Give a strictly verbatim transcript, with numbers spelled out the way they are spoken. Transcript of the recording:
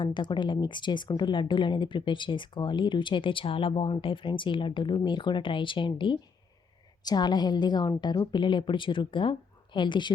అంతా కూడా ఇలా మిక్స్ చేసుకుంటూ లడ్డూలు అనేది ప్రిపేర్ చేసుకోవాలి. రుచి అయితే చాలా బాగుంటాయి ఫ్రెండ్స్ ఈ లడ్డూలు. మీరు కూడా ట్రై చేయండి, చాలా హెల్తీగా ఉంటారు పిల్లలు. ఎప్పుడు చురుగ్గా, హెల్త్ ఇష్యూస్.